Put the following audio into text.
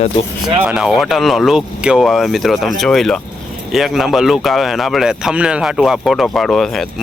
હતું. અને હોટલનો લુક કેવો આવે મિત્રો, તમે જોઈ લો, એક નંબર લુક આવે. અને આપણે થંબનેલ હાટું આ ફોટો પાડવો છે.